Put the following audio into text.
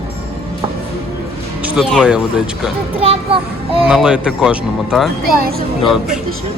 Чи то твоя водичка? Тут треба Налити кожному, так? Добре.